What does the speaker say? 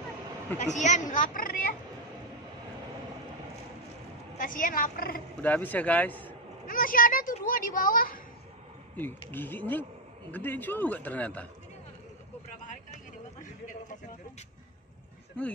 Kasihan lapar dia. Kasihan lapar. Udah habis ya guys. Nah, masih ada tuh dua di bawah. Ih, giginya gede juga ternyata. Beberapa hari kali nggak dimakan.